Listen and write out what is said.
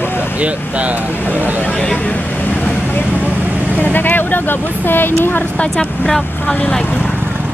Yuk, ta. Halo, halo. Ternyata kayak udah gabut saya ini harus touch up berapa kali lagi.